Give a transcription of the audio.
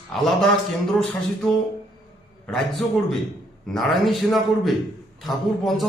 আলাদা কেন্দ্রশাসিত রাজ্য করবে, নারায়ণী সেনা করবে, ঠাকুর।